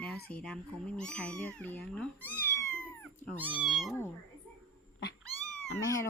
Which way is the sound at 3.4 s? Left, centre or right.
Centre.